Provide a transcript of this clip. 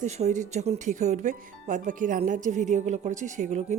শরীর যখন ঠিক হয়ে উঠবে, বাদ বাকি রান্নার যে ভিডিওগুলো করেছি সেগুলো কিন্তু।